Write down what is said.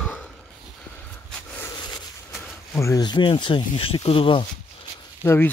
Może jest więcej niż tylko dwa. Ja widzę.